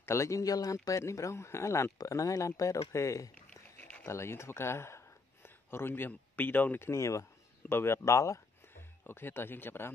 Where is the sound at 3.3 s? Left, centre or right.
Left.